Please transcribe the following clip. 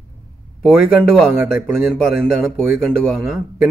പോയി കണ്ട് വാങ്ങാട്ടോ. ഇപ്പോഴും ഞാൻ പറയുന്നതാണ്, പോയി കണ്ട് വാങ്ങാം. പിന്നെ.